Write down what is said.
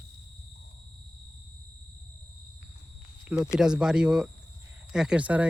লতিরাজ বাড়ি ও একের চারা।